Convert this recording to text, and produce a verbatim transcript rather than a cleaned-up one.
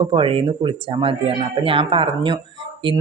പുഴയിൽ നിന്ന് കുളിച്ചാൽ മതിയാണ്. അപ്പം ഞാൻ പറഞ്ഞു.